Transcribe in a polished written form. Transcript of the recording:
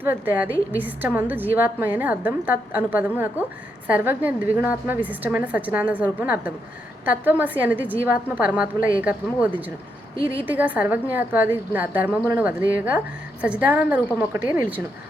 త్వాది విశిష్టమందు జీవాత్మయని అర్థం. తత్ అనుపదమునకు సర్వజ్ఞ ద్విగుణాత్మ విశిష్టమైన సచ్చిదానంద స్వరూపం అర్థము. తత్వమసి అనేది జీవాత్మ పరమాత్మల ఏకత్వము బోధించును. ఈ రీతిగా సర్వజ్ఞత్వాది ధర్మములను వదిలేయగా సచిదానంద రూపం ఒక్కటే నిలుచును.